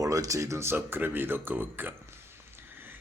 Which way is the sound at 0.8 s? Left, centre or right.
Right.